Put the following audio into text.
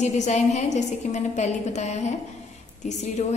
Design है, जैसे कि मैंने पहले बताया है। तीसरी रो।